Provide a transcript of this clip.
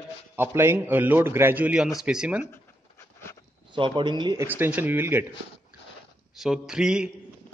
Applying a load gradually on the specimen, so accordingly extension we will get. So 3.